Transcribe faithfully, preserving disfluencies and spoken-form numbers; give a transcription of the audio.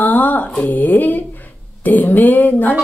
えー、てめえ何。